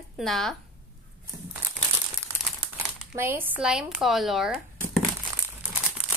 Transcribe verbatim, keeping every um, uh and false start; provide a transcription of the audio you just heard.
Na may slime color.